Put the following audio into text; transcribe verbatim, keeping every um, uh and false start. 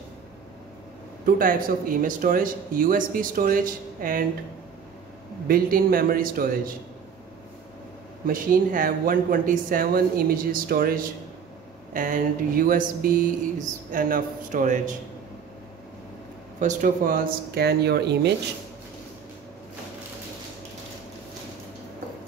Two types of image storage, U S B storage and built-in memory storage. Machine have one twenty-seven images storage and U S B is enough storage. First of all, scan your image.